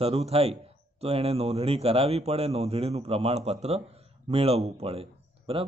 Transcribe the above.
શરૂ થાય તો એણે નોંધણી કરાવવી પડે, નોંધણીનું પ્રમાણપત્ર મેળવવું પડે, બરાબર.